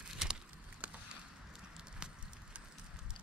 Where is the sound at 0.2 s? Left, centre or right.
Centre.